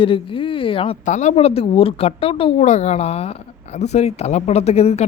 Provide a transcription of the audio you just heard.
இருக்குது. ஆனால் தலை படத்துக்கு ஒரு கட் அவுட்டை கூட காணோம். அது சரி, தலை படத்துக்கு எதுக்கு?